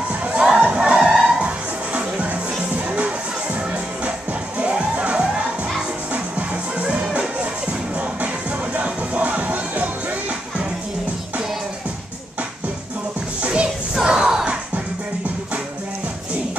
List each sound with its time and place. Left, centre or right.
0.1 s crowd: right
0.5 s music: centre; by 10.1 s right
13.4 s music: right
13.9 s crowd: centre